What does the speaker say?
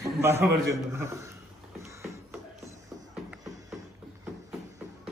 বানাবার জন্য।